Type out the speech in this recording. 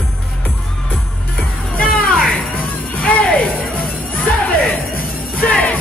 9, 8, 7, 6.